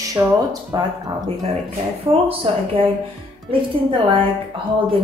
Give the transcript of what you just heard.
Short, but I'll be very careful. So again, lifting the leg, holding.